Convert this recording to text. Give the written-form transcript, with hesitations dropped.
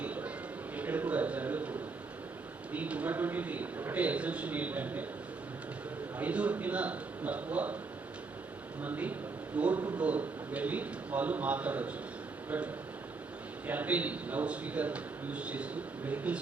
ఎక్కడ కూడా జరగకూడదు. దీనికి ఉన్నటువంటి ఒకటే ఎగ్జెంప్షన్ ఏంటంటే, ఐదుగురు కన్నా తక్కువ మంది door to door వెళ్ళి వాళ్ళు మాట్లాడవచ్చు. But campaigning loud speaker use చేస్తూ వెహికల్స్.